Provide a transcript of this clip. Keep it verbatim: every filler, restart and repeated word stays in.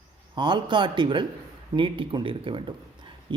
ஆள்காட்டி விரல் நீட்டிக்கொண்டிருக்க வேண்டும்.